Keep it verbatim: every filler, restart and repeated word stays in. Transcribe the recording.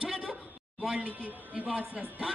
చూడదు. వాళ్ళకి ఇవ్వాల్సిన స్థానం.